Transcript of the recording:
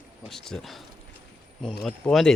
First 0.